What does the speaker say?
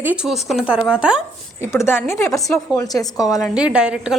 ఇది చూసుకున్న తర్వాత ఇప్పుడు దాన్ని రివర్స్లో ఫోల్డ్ చేసుకోవాలండి. డైరెక్ట్గా.